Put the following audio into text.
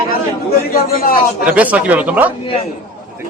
এটা বেচবা কিভাবে তোমরা?